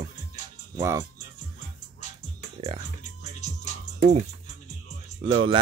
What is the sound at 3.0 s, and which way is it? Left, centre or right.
Music, left.